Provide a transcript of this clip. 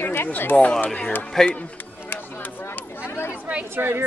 This ball out of here. Peyton. It's right here.